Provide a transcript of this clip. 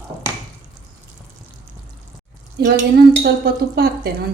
ಇವಾಗ ಇನ್ನೊಂದು ಸ್ವಲ್ಪ ತುಪ್ಪ ಹಾಕ್ತೇನೆ. ಒಂದು.